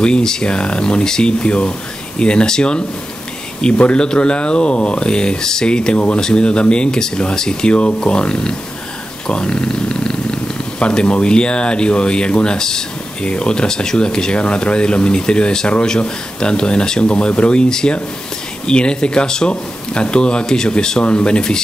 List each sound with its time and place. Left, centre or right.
0.0 s speech: centre